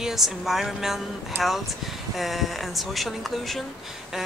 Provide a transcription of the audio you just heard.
Environment, health and social inclusion.